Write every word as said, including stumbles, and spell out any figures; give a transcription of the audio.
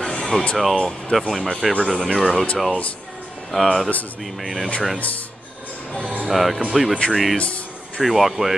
Hotel, definitely my favorite of the newer hotels. Uh, this is the main entrance, uh, complete with trees, tree walkway.